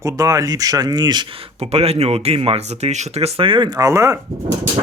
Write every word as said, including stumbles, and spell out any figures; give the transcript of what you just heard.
Куди ліпша, ніж попереднього GameMax за тисячу триста гривень, але.